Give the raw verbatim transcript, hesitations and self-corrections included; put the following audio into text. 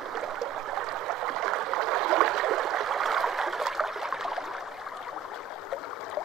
(no speech)